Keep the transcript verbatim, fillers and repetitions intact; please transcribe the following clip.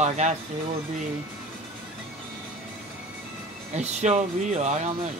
I guess it would be. It's so real. I don't know.